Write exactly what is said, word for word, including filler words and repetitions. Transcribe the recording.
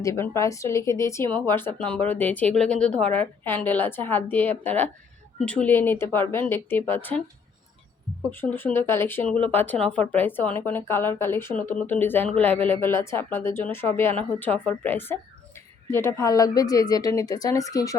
দিবেন। প্রাইসটা লিখে দিয়েছি, ইমো হোয়াটসঅ্যাপ নাম্বারও দিয়েছি। এগুলো কিন্তু ধরার হ্যান্ডেল আছে, হাত দিয়ে আপনারা ঝুলিয়ে নিতে পারবেন। দেখতেই পাচ্ছেন খুব সুন্দর সুন্দর কালেকশনগুলো পাচ্ছেন অফার প্রাইসে। অনেক অনেক কালার কালেকশন, নতুন নতুন ডিজাইনগুলো অ্যাভেলেবেল আছে আপনাদের জন্য, সবই আনা হচ্ছে অফার প্রাইসে। যেটা ভালো লাগবে, যে যেটা নিতে চান স্ক্রিনশট।